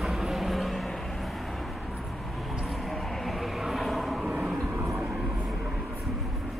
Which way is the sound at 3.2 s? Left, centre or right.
Centre.